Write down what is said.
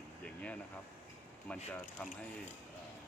อย่างเงี้ยนะครับ มันจะทำให้